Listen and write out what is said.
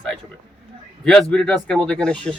Size হবে। Viewers, ভিডিওটা আজকের মতো এখানে শেষ।